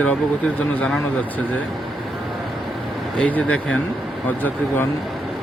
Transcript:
অবগতির জন্য জানানো যাচ্ছে যে এই যে দেখেন হজযাত্রীগণ।